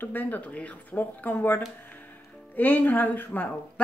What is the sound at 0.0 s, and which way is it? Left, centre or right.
Speech, left.